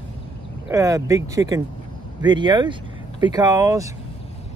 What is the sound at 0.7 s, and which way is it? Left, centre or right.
Speech, centre.